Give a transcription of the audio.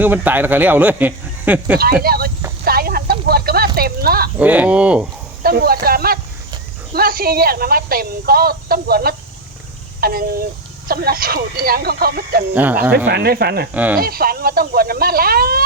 มันตายแล้วก็แล้วเลย ตายแล้วก็ตายอยู่หันตำรวจก็มาเต็มเนาะ โอ้ ตำรวจก็มาสี่แยกนะมาเต็มก็ตำรวจมาอันนั้นสำนักสูตรอิหยังของเขามาจัน ในฝันในฝันอ่ะ เออ ได้ฝันว่าตำรวจน่ะมาหลา